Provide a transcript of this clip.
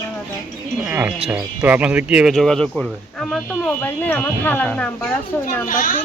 আচ্ছা, তো আপনার সাথে কীভাবে যোগাযোগ করবে? আমার তো মোবাইল নেই, আমার খালার নাম্বার আছে, ওই নাম্বার দিয়ে।